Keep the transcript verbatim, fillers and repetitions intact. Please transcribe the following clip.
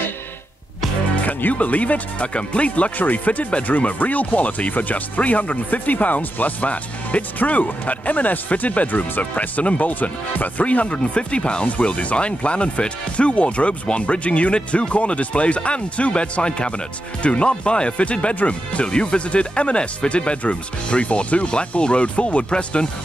Can you believe it? A complete luxury fitted bedroom of real quality for just three hundred and fifty pounds plus V A T. It's true, at M and S Fitted Bedrooms of Preston and Bolton. For three hundred and fifty pounds, we'll design, plan and fit two wardrobes, one bridging unit, two corner displays and two bedside cabinets. Do not buy a fitted bedroom till you've visited M and S Fitted Bedrooms, three four two Blackpool Road, Fulwood, Preston.